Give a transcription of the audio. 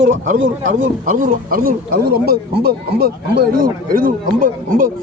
600 600 600 600 600 50 50 50 50 700 700 50 50.